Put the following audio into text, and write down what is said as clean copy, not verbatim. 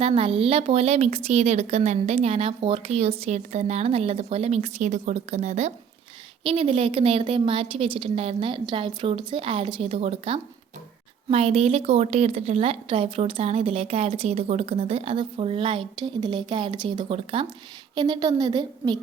നല്ല പോലെ മിക്സ് ചെയ്തെടുക്കുന്നുണ്ട്. ഞാൻ ആ ഫോർക്ക് യൂസ് ചെയ്തിട്ട് തന്നെയാണ് നല്ലതുപോലെ മിക്സ് ചെയ്ത് കൊടുക്കുന്നത്. ഇനി ഇതിലേക്ക് നേരത്തെ മാറ്റി വെച്ചിട്ടുണ്ടായിരുന്ന dry fruits add ചെയ്ത് കൊടുക്കാം. മൈദയിൽ കോട്ട് ചെയ്തിട്ടുള്ള ഡ്രൈ ഫ്രൂട്ട്സാണ് ഇതിലേക്ക് ആഡ് ചെയ്ത് കൊടുക്കുന്നത്. അത് ഫുള്ളായിട്ട് ഇതിലേക്ക് ആഡ് ചെയ്ത് കൊടുക്കാം. എന്നിട്ടൊന്നിത് മിക്സ്.